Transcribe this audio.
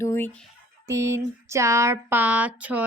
2, 3, 4, 5, 6।